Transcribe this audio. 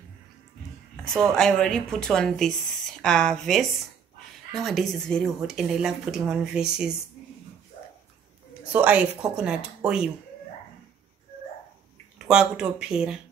So I already put on this vest. Nowadays it's very hot and I love putting on vests. So I have coconut oil. Twakutopera.